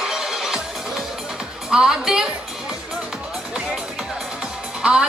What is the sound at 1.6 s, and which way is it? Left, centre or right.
Speech, centre.